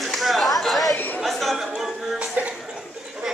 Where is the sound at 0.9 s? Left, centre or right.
Left.